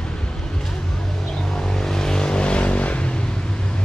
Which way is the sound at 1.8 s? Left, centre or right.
Centre.